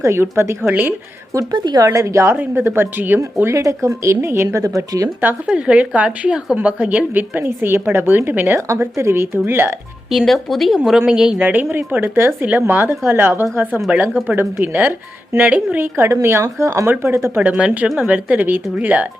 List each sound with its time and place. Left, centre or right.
0.0 s speech: right
0.7 s a woman's voice: right
1.3 s speech: right
2.3 s speech: right
3.3 s speech: right
5.5 s a woman's voice: centre
8.5 s speech: right
8.8 s speech: right
10.1 s speech: centre
11.1 s speech: centre
11.3 s a woman's voice: right
16.0 s speech: right
16.8 s speech: right
17.3 s a woman's voice: right